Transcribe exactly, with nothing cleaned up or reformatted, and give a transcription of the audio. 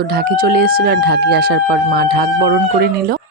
ঢাকি চলে এসেছিলো, আর ঢাকি আসার পর মা ঢাক বরণ করে নিল।